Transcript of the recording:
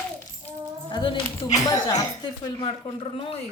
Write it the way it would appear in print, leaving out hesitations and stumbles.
ಅದು ನೀವು ತುಂಬ ಜಾಸ್ತಿ ಫಿಲ್ ಮಾಡಿಕೊಂಡ್ರು.